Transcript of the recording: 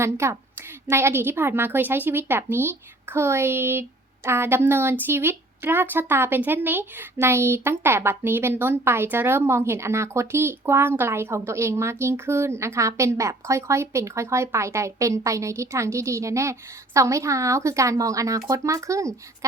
อนกับในอดีตที่ผ่านมาเคยใช้ชีวิตแบบนี้ เคย ดำเนินชีวิตรากชะตาเป็นเช่นนี้ ในตั้งแต่บัดนี้เป็นต้นไปจะเริ่มมองเห็นอนาคตที่กว้างไกลของตัวเองมากยิ่งขึ้นนะคะ เป็นแบบค่อยๆเป็นค่อยๆไป แต่เป็นไปในทิศทางที่ดีแน่ๆสองไม้เท้าคือการมองอนาคตมากขึ้น